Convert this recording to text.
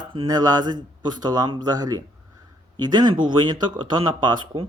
Не лазить по столам взагалі. Єдиний був виняток ото на Пасху.